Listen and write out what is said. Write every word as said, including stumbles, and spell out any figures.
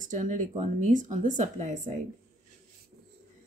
External economies on the supply side.